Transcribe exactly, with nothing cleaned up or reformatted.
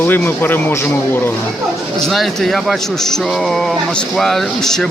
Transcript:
Коли ми переможемо ворога? Знаєте, я бачу, що Москва ще.